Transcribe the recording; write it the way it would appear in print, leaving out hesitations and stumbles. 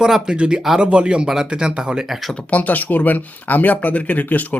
পর আপনি যদি আরও ভলিউম বাড়াতে চান তাহলে 150 করবেন। আমি আপনাদেরকে রিকোয়েস্ট করব।